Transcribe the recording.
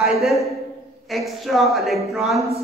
Either extra electrons.